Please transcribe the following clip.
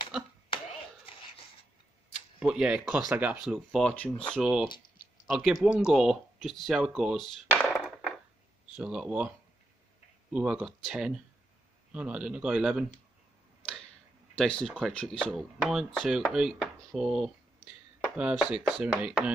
But yeah, it costs like absolute fortune, so I'll give one go just to see how it goes. So I got what? Ooh, I got 10. Oh no, I didn't. I got 11. Dice is quite tricky, so 1, 2, 3, 4, 5, 6, 7, 8, 9,